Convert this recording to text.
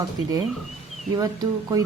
ಆಗ್ತಿದೆ. ಇವತ್ತು.